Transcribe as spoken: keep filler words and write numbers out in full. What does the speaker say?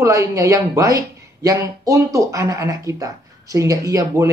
Lainnya yang baik, yang untuk anak-anak kita, sehingga ia boleh.